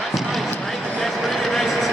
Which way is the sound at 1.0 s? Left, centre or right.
Centre.